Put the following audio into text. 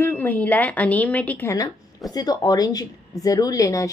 महिलाएं अनीमेटिक है ना, उसे तो ऑरेंज ज़रूर लेना।